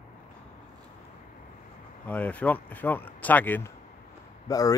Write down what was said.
Oh yeah, if you want tagging, better.